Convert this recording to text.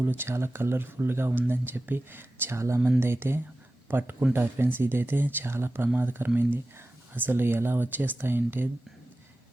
చాలా కలర్ఫుల్గా ఉందని చెప్పి చాలామంది అయితే పట్టుకుంటారు ఫ్రెండ్స్. ఇదైతే చాలా ప్రమాదకరమైంది. అసలు ఎలా వచ్చేస్తాయంటే.